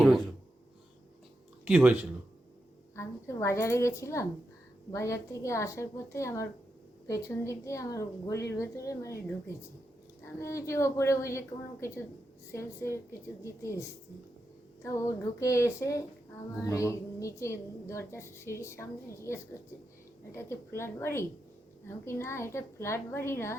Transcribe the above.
হয়েছিল? কি হয়েছিল? আমি তো বাজারে গেছিলাম, বাজার থেকে আসার পথে আমার পেছন দিক দিয়ে আমার গলির ভেতরে মানে ঢুকেছে। তা আমি ওই যে ওপরে ওই যে কোনো কিছু সেলসের কিছু দিতে এসছে, তা ও ঢুকে এসে আমার এই নিচে দরজার সিঁড়ির সামনে জিজ্ঞেস করছে, এটা কি ফ্ল্যাট বাড়ি? আমি কি না, এটা ফ্ল্যাট বাড়ি না।